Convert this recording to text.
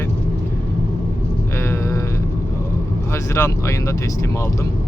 Haziran ayında teslim aldım.